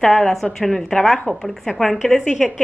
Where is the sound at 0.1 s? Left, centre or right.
Centre.